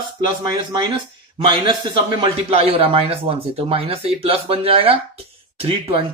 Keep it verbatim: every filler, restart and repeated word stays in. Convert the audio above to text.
Plus minus minus, minus से सब में मल्टीप्लाई हो रहा है माइनस वन से, तो माइनस से ये प्लस बन जाएगा थ्री ट्वेंटी।